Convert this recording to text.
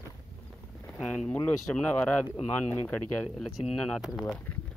இந்த முள் வச்சிட்டோம்னா வராது, மான் மீன் கடிக்காது. இல்லை சின்ன நாற்று இருக்கு பாரு.